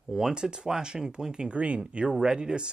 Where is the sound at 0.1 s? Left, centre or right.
Centre.